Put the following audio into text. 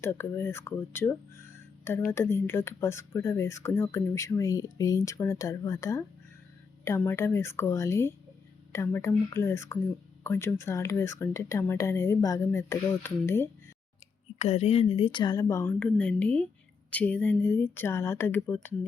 తక్కువ వేసుకోవచ్చు. తర్వాత దీంట్లోకి పసుపు కూడా వేసుకుని ఒక నిమిషం వేయించుకున్న తర్వాత టమాటా వేసుకోవాలి. టమాటా ముక్కలు వేసుకుని కొంచెం సాల్ట్ వేసుకుంటే టమాటా అనేది బాగా మెత్తగా అవుతుంది. ఈ కర్రీ అనేది చాలా బాగుంటుందండి. చేదు అనేది చాలా తగ్గిపోతుంది.